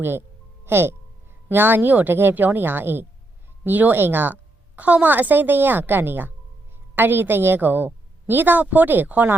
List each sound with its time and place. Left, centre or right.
0.0 s music: right
1.5 s a woman's voice: right